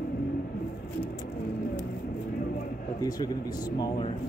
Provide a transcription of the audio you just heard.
But these are going to be smaller.